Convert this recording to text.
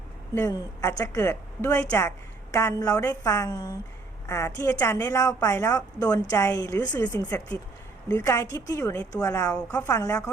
หนึ่งอาจจะเกิดด้วยจากการเราได้ฟัง ที่อาจารย์ได้เล่าไปแล้วโดนใจหรือสื่อสิ่งศักดิ์สิทธิ์หรือกายทิพย์ที่อยู่ในตัวเราเขาฟังแล้วเขา